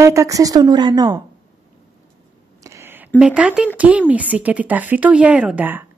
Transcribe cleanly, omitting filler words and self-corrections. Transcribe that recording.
Πέταξε στον ουρανό. Μετά την κοίμηση και τη ταφή του γέροντα,